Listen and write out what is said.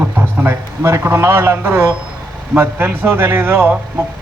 గుర్తొస్తున్నాయి. మరి ఇక్కడ ఉన్న వాళ్ళందరూ మరి తెలుసో తెలీదో.